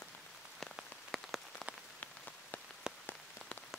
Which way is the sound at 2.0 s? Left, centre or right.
Left.